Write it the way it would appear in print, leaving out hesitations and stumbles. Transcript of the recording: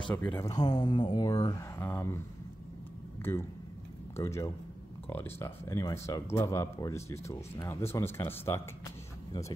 Soap you'd have at home, or goo, Gojo, quality stuff. Anyway, so glove up or just use tools. Now this one is kind of stuck. It'll take